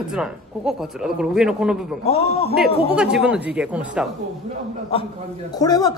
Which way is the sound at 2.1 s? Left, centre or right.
Left.